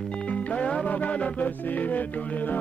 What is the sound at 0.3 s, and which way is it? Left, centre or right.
Music, left.